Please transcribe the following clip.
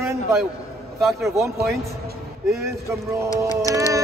By a factor of 1 point is drumroll.